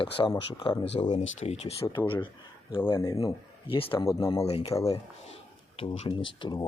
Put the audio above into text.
Так само шикарний зелений стоїть. Усе теж зелений. Ну, є там одна маленька, але то вже не столь.